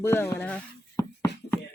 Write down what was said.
เบื้องนะคะ